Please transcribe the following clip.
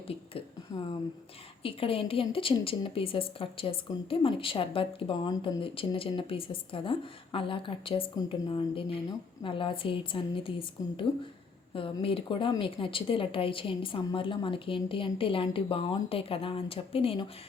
Pick. ఇక్కడ ఏంటి అంటే చిన్న చిన్న పీసెస్ కట్ చేసుకుంటే మనకి షర్బత్కి బాగుంటుంది. చిన్న చిన్న పీసెస్ కదా, అలా కట్ చేసుకుంటున్నా అండి నేను. అలా సీడ్స్ అన్నీ తీసుకుంటూ. మీరు కూడా మీకు నచ్చితే ఇలా ట్రై చేయండి. సమ్మర్లో మనకి ఏంటి అంటే ఇలాంటివి బాగుంటాయి కదా అని చెప్పి నేను.